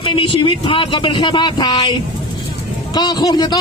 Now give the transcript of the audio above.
ไม่มีชีวิตภาพก็เป็นแค่ภาพถ่าย ก็คงจะต้อง